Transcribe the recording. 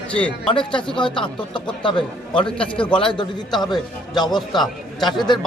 অনেক চাষিকে হয়তো আত্মহত্যা করতে হবে, অনেক চাষিকে গলায় দড়ি দিতে হবে, যা অবস্থা চাষিদের।